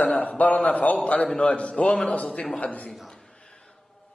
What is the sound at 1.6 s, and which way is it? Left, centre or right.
Speech, left.